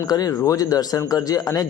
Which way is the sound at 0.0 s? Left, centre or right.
Left.